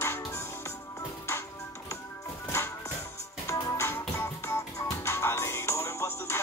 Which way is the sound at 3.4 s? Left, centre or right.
Left.